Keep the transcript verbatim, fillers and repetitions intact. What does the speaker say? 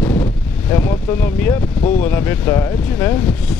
É uma autonomia boa, na verdade, né?